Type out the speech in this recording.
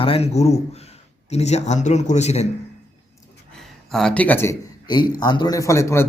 নারায়ণ গুরু তিনি যে আন্দোলন করেছিলেন, ঠিক আছে, এই আন্দোলনের ফলে তোমরা।